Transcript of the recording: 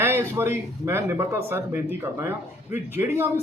اس واری میں نمرتا سہت بینتی کردا ہاں وی جیہڑیاں وی